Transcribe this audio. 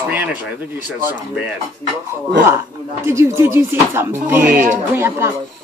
Spanish. I think he said something bad. What? Did you say something Spanish to Grandpa?